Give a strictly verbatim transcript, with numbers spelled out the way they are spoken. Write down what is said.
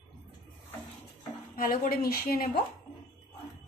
ভালো করে মিশিয়ে নেব।